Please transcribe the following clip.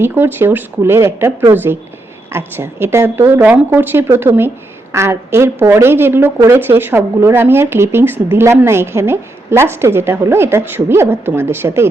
করছে ওর স্কুলের একটা প্রজেক্ট। আচ্ছা, এটা তো রং করছে প্রথমে, আর এরপরে যেগুলো করেছে সবগুলোর আমি আর ক্লিপিংস দিলাম না এখানে। লাস্টে যেটা হলো এটার ছবি আবার তোমাদের সাথে।